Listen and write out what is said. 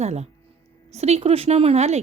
झाला. श्रीकृष्ण म्हणाले.